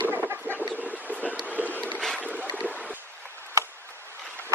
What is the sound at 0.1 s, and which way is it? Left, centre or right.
Chicken, right.